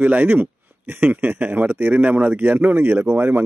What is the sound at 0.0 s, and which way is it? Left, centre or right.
Speech, right.